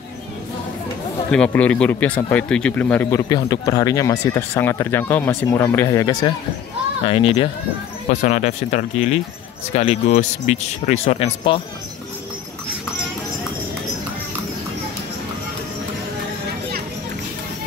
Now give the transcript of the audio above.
Rp50.000 sampai Rp75.000 untuk perharinya masih sangat terjangkau, masih murah meriah ya guys ya. Nah, ini dia Pesona Dive Center Gili sekaligus Beach Resort and Spa.